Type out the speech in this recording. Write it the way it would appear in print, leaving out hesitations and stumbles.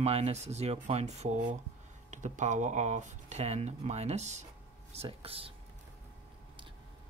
Minus 0.4 to the power of 10 minus 6.